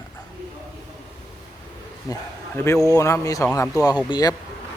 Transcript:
นี่ WO นะครับ มี 2-3 ตัว 6BF